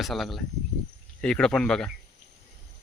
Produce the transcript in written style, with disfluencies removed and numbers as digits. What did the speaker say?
कसा लागलाय. हे इकडं पण बघा.